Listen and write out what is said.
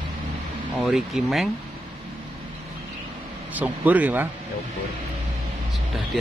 Ori Kimeng subur ya, Pak? Subur. Sudah di